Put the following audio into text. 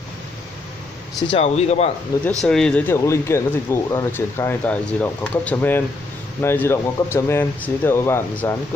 Xin chào quý vị các bạn, nối tiếp series giới thiệu các linh kiện các dịch vụ đang được triển khai tại di động cao cấp.vn. Nay di động cao cấp.vn xin giới thiệu với bạn dán.